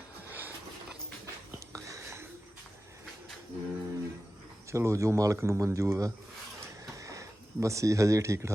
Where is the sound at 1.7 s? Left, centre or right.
Right.